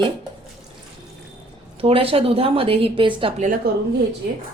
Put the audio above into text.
थोड्याशा दुधामध्ये ही पेस्ट आपल्याला करून घ्यायची आहे.